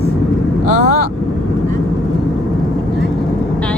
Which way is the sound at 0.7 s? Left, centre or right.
Left.